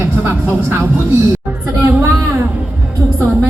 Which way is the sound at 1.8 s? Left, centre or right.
Right.